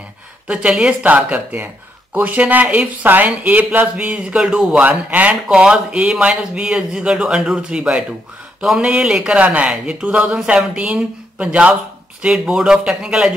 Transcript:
तो चलिए स्टार्ट करते हैं। क्वेश्चन है if sine A plus B is equal to 1 and cos A minus B is equal to √3/2। तो हमने ये लेकर आना है। ये 2017 Punjab State Board of Technical।